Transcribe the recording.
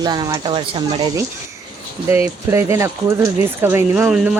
అనమాట వర్షం పడేది. ఎప్పుడైతే నా కూతురు తీసుకుపోయింది మా ఉండు.